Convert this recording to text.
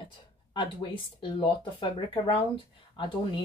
I'd waste a lot of fabric around. I don't need.